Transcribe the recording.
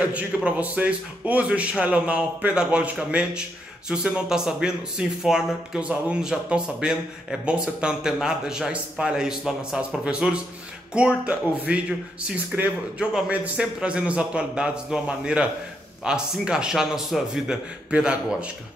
A dica para vocês, use o Shallow Now pedagogicamente. Se você não está sabendo, se informa, porque os alunos já estão sabendo. É bom você estar antenada, já espalha isso lá na sala dos professores. Curta o vídeo, se inscreva. Diogo Almeida sempre trazendo as atualidades de uma maneira a se encaixar na sua vida pedagógica.